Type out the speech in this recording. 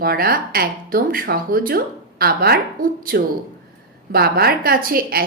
করা একদম সহজও আবার উচ্চ। বাবার কাছে।